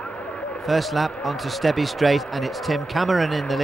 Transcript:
First lap onto Stebbe Straight, and it's Tim Cameron in the